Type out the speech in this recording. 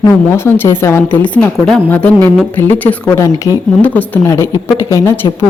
నువ్వు మోసం చేశావని తెలిసినా కూడా మదన్ నిన్ను పెళ్లి చేసుకోవడానికి ముందుకొస్తున్నాడే, ఇప్పటికైనా చెప్పు.